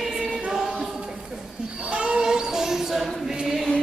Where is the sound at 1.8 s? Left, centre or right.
Right.